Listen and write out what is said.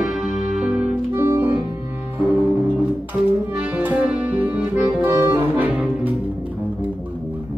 (no speech)